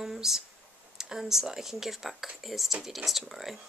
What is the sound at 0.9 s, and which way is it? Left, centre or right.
Speech, centre.